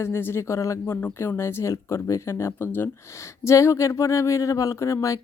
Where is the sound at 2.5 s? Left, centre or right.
Left.